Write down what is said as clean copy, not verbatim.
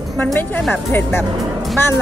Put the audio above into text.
มันไม่ใช่แบบเผ็ดแบบบ้าน